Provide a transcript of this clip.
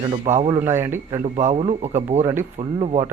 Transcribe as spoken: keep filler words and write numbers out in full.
రెండు బావులు ఉన్నాయండి. రెండు బావులు, ఒక బోర్ అండి. Full water.